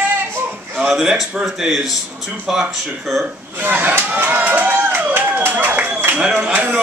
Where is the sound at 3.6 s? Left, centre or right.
Right.